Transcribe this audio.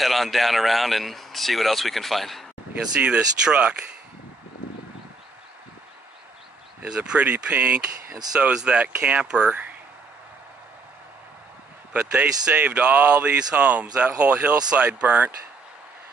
Head on down around and see what else we can find. You can see this truck is a pretty pink, and so is that camper. But they saved all these homes. That whole hillside burnt.